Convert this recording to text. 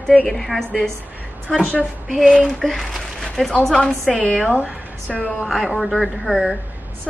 It has this touch of pink. It's also on sale, so I ordered her.